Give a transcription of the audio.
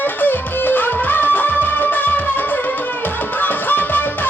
চিনি, আমরা সবাই।